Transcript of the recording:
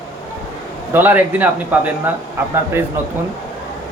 Dollar একদিনে আপনি পাবেন না, আপনার পেজ নতুন।